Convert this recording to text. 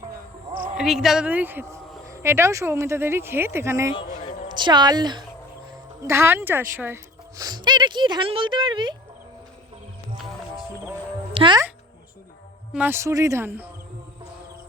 রিক দাদাদেরই ক্ষেত, এটাও সৌমিতাদেরই ক্ষেত। এখানে চাল ধান চাষ হয়। এটা কি ধান বলতে পারবি? হ্যাঁ, মাসুরি ধান।